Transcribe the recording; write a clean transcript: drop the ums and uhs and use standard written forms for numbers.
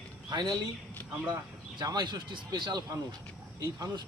Finally আমরা জামাই ষষ্ঠী special ফানুস, এই ফানুস।